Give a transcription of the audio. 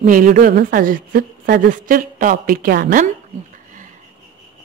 മെയിലൂടെ വന്ന സജസ്റ്റഡ് ടോപ്പിക്കാണ്.